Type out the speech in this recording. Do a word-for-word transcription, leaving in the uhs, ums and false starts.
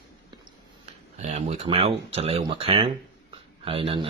ហើយអាមួយខ្មៅចលេវមកខាងហើយនឹង។